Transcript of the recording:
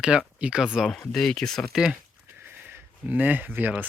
Як я і казав, деякі сорти не виросли.